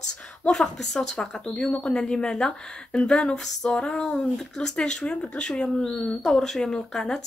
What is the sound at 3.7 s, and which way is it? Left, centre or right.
Speech, centre.